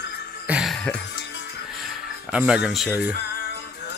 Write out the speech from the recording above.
I'm not going to show you.